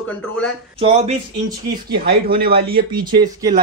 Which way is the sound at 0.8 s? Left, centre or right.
Centre.